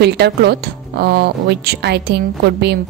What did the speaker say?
Filter cloth, which I think could be.